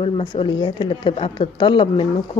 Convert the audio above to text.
المسؤوليات اللي بتبقى بتتطلب منكم.